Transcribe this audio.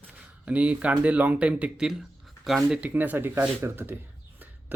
आणि कांदे long time टिकतील, कांदे टिकण्यासाठी कार्य करतं ते.